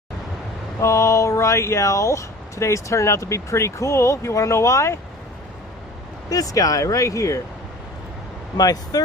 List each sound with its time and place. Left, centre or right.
0.7 s speech: left
6.3 s speech: left
8.5 s speech: left